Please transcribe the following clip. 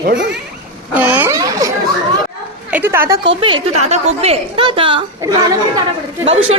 হ্যাঁ, একটু টাটা করবে, একটু টাটা করবে, টাটা বাবু।